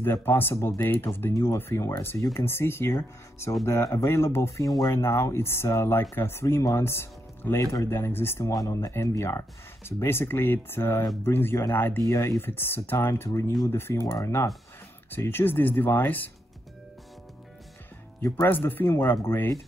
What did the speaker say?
The possible date of the newer firmware. So you can see here, so the available firmware now, it's like 3 months later than existing one on the NVR. So basically it brings you an idea if it's a time to renew the firmware or not. So you choose this device, you press the firmware upgrade.